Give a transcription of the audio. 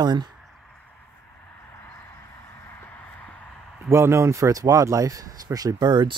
Island, well known for its wildlife, especially birds.